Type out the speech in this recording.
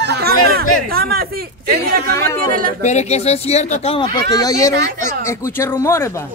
Cama, cama, sí. Sí, mira cómo tiene la... Pero es que eso es cierto, cama, porque yo ayer escuché rumores, va.